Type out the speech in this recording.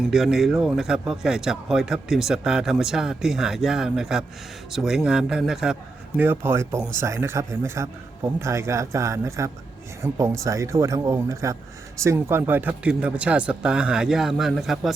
เดียวในโลกนะครับเพราะแก่จากพลอยทับทิมสตาร์ธรรมชาติที่หายากนะครับ สวยงามท่านนะครับ เนื้อพลอยโปร่งใสนะครับเห็นไหมครับ ผมถ่ายกับอากาศนะครับโปร่งใสทั่วทั้งองค์นะครับ ซึ่งก้อนพลอยทับทิมธรรมชาติสตาร์หายากมากนะครับเพราะ